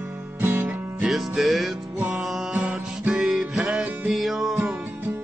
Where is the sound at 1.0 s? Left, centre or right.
Centre.